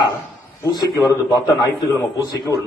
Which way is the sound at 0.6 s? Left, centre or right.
Left.